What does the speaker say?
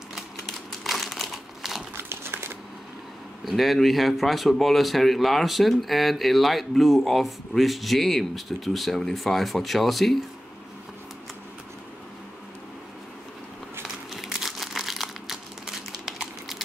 And then we have Prize Footballers Henrik Larsson and a light blue of Reece James to 275 for Chelsea.